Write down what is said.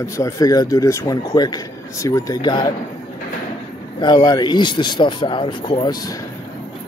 So I figured I'd do this one quick, see what they got. Got a lot of Easter stuff out, of course.